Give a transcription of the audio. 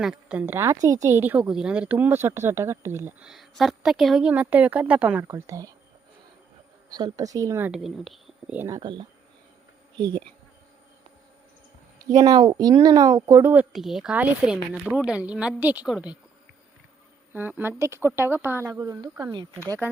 ಏನಾಗ್ತದೆ ಅಂದರೆ ಆಚೆ ಈಚೆ ಏರಿ ಹೋಗುವುದಿಲ್ಲ, ಅಂದರೆ ತುಂಬ ಸೊಟ್ಟ ಸೊಟ್ಟ ಕಟ್ಟುವುದಿಲ್ಲ. ಸರ್ತಕ್ಕೆ ಹೋಗಿ ಮತ್ತೆ ಬೇಕಾದ್ರೆ ದಪ್ಪ ಮಾಡ್ಕೊಳ್ತೇವೆ. ಸ್ವಲ್ಪ ಸೀಲ್ ಮಾಡಿದೆ ನೋಡಿ, ಅದೇನಾಗಲ್ಲ. ಹೀಗೆ ಈಗ ನಾವು ಕೊಡುವತ್ತಿಗೆ ಖಾಲಿ ಫ್ರೇಮನ್ನು ಬ್ರೂಡಲ್ಲಿ ಮಧ್ಯಕ್ಕೆ ಕೊಡಬೇಕು. ಮಧ್ಯಕ್ಕೆ ಕೊಟ್ಟಾಗ ಪಾಲಾಗೋದೊಂದು ಕಮ್ಮಿ ಆಗ್ತದೆ. ಯಾಕಂದರೆ.